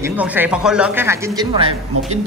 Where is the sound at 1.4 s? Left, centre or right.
Centre.